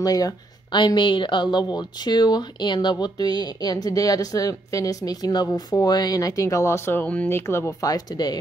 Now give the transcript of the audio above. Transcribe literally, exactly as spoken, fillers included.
Later, I made a level two and level three, and today I just finished making level four, and I think I'll also make level five today.